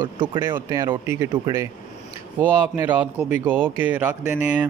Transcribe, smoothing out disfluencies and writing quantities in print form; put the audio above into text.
टुकड़े होते हैं, रोटी के टुकड़े, वो आपने रात को भिगो के रख देने हैं।